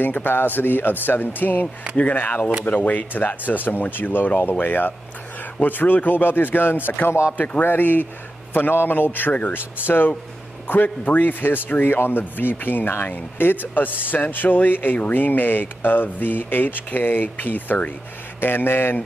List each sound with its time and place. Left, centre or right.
0.0 s speech: left
7.3 s speech: left
7.6 s a man's voice: left